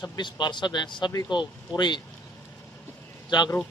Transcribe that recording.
26 पार्षद हैं, सभी को पूरी जागरूक।